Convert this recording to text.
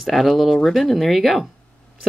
Just add a little ribbon and there you go.